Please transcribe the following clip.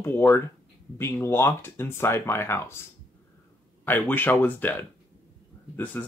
Bored being locked inside my house. I wish I was dead. This is